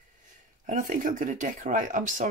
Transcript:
And I think I'm going to decorate. I'm sorry.